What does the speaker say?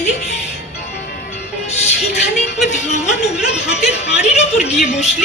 সেখানে ওই ভাঙা নোংরা ভাতের হাঁড়ির ওপর গিয়ে বসলি।